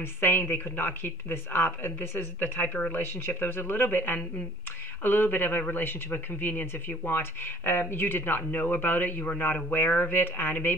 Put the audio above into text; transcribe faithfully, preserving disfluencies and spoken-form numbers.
Saying they could not keep this up. And this is the type of relationship that was a little bit and a little bit of a relationship of convenience, if you want. Um, you did not know about it. You were not aware of it. And it may